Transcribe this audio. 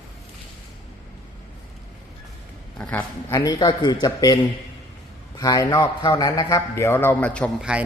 นะครับ อันนี้ก็คือจะเป็น ภายนอกเท่านั้นนะครับ เดี๋ยวเรามาชมภาย